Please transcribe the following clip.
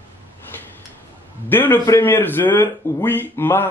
Dès les premières heures, 8 mars.